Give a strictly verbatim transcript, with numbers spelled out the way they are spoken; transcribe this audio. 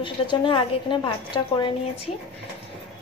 সেটার জন্য আগে এখানে ভাতটা করে নিয়েছি।